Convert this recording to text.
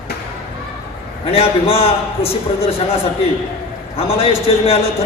आणि या भीमा कृषी प्रदर्शनासाठी आम्हाला हे स्टेज मिळालं तर.